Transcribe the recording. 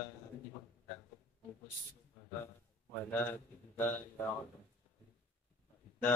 إنهم هم السفهاء ولكن لا يعلمون.